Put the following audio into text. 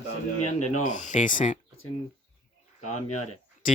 မြန်တယ်နော်။ လေးဆင့်။ အဆင့်တအားများတယ်။